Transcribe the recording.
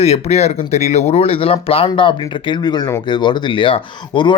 எப்படியா இருக்குன்னு தெரியல. ஒருவேளை இதெல்லாம் பிளான்டா அப்படின்ற கேள்விகள் நமக்கு வருது இல்லையா? ஒருவேளை.